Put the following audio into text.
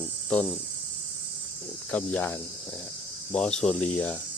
ต้น กำยาน บอสโซเลีย